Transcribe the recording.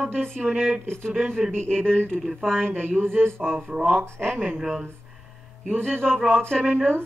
Of this unit, students will be able to define the uses of rocks and minerals. Uses of rocks and minerals.